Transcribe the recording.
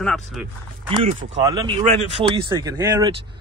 An absolute beautiful car. Let me rev it for you so you can hear it.